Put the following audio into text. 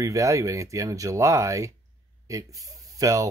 Revaluating at the end of July, it fell